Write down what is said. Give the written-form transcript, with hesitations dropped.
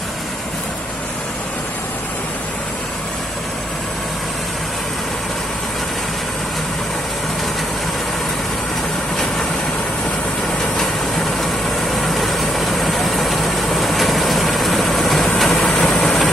(no speech)